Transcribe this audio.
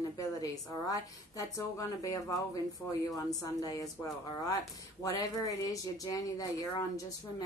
Abilities, all right? That's all going to be evolving for you on Sunday as well, all right? Whatever it is, your journey that you're on, just remember.